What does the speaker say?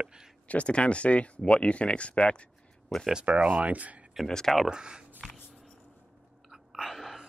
Just to kind of see what you can expect with this barrel length in this caliber.